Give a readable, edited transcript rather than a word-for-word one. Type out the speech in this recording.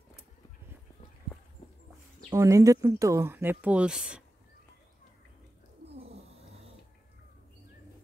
Oh, nindot nito oh, na pools.